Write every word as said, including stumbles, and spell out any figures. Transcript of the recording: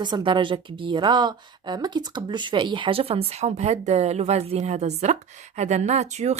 لدرجة كبيرة، آه، ما كيتقبلوش فيها اي حاجة، فنصحهم بهاد le vaseline هذا الزرق، هذا nature.